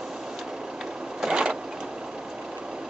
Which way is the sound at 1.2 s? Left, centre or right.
Centre.